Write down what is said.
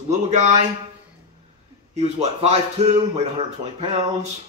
Little guy, he was what, 5'2", weighed 120 pounds.